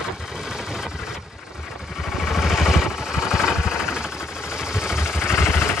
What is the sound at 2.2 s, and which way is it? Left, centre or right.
Vehicle, centre.